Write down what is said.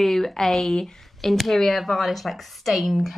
Do a interior varnish like stain.